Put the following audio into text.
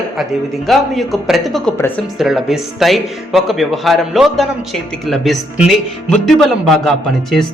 అదేవిధంగా మీ యొక్క ప్రతిభకు ప్రశంసలు లభిస్తాయి. ఒక వ్యవహారంలో ధనం చేతికి లభిస్తుంది. బుద్ధిబలం బాగా పనిచేస్తుంది.